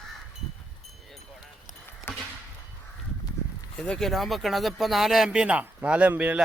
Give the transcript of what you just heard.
ഇത് കിലോ വെക്കണത് ഇപ്പൊ 4 MB. 4 MB അല്ലേ?